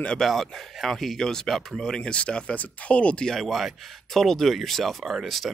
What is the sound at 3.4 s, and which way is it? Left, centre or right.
Speech, centre.